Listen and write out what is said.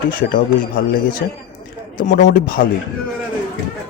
সেটাও বেশ ভালো লেগেছে। তো মোটামুটি ভালোই।